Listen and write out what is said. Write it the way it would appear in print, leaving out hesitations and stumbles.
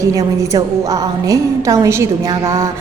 ပြည်နယ်ဝန်ကြီးချုပ်ဦးအောင်အောင်နဲ့တာဝန်ရှိသူများက။